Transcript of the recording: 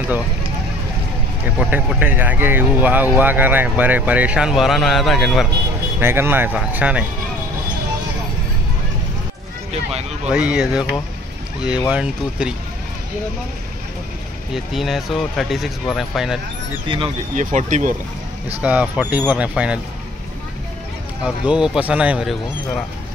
तो ये पोटे पोटे जाके हुआ हुआ कर रहे हैं, बड़े परेशान बरान आया था जानवर, नहीं करना ऐसा, अच्छा नहीं। इसके फाइनल भाई ये देखो, ये 1 2 3, ये तीन है सो 36 बोल रहे हैं फाइनल। ये तीनों के, ये 40 बोल रहे हैं, इसका 40 बोल रहे हैं फाइनल। और दो वो पसंद आए मेरे को ज़रा।